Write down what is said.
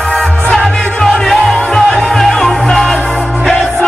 Salí corriendo y preguntar qué.